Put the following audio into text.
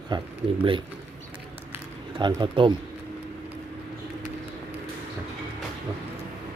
ครับมีเบรก ทานข้าวต้ม ครับ